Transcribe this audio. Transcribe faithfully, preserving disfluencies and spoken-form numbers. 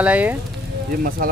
ये ये मसाला।